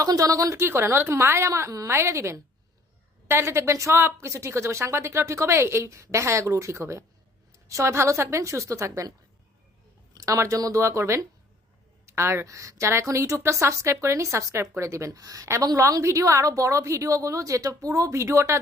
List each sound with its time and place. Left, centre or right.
0.0 s a woman's voice: right
0.6 s a woman's voice: right
10.2 s a woman's voice: right